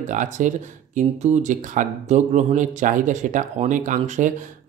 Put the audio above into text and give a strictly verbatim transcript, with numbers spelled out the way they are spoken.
গাছের কিন্তু যে খাদ্য গ্রহণের চাহিদা সেটা অনেকাংশে।